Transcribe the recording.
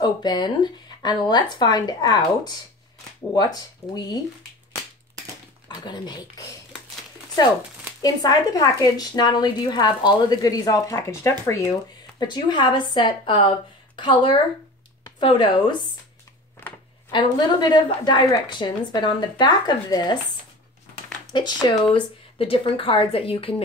Open, and let's find out what we are gonna make. So inside the package, not only do you have all of the goodies all packaged up for you, but you have a set of color photos and a little bit of directions. But on the back of this, it shows the different cards that you can